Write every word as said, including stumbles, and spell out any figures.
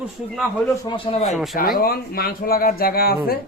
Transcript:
শুকনা হইলেও সমস্যা না ভাই, সমস্যা নাই। কারণ মাংস লাগার জায়গা আছে।